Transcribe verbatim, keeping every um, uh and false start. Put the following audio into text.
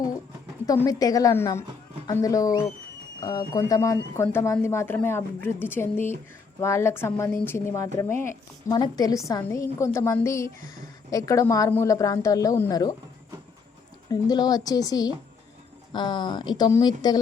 తొమ్మిది తెగలు అన్నాం. అందులో కొంతమంది కొంతమంది మాత్రమే అభివృద్ధి చెంది వాళ్ళకు సంబంధించింది మాత్రమే మనకు తెలుస్తుంది. ఇంకొంతమంది ఎక్కడో మారుమూల ప్రాంతాల్లో ఉన్నారు. ఇందులో వచ్చేసి ఈ తొమ్మిది తెగల.